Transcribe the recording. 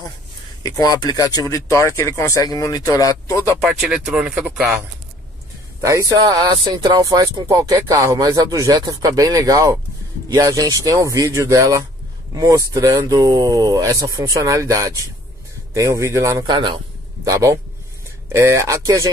E com o aplicativo de torque ele consegue monitorar toda a parte eletrônica do carro. Tá, isso a central faz com qualquer carro, mas a do Jetta fica bem legal. E a gente tem um vídeo dela mostrando essa funcionalidade. Tem um vídeo lá no canal, tá bom? Aqui a gente